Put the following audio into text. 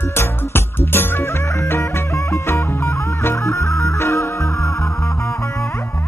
(no speech)